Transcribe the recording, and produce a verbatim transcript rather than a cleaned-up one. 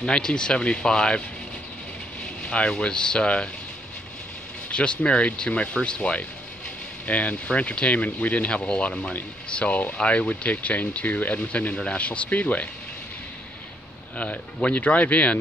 In nineteen seventy-five, I was uh, just married to my first wife, and for entertainment we didn't have a whole lot of money, so I would take Jane to Edmonton International Speedway. Uh, when you drive in,